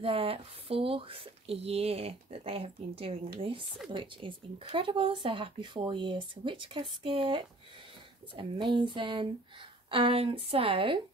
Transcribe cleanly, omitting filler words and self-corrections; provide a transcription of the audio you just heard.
Their fourth year that they have been doing this, which is incredible. So happy 4 years to Witch Casket. It's amazing. So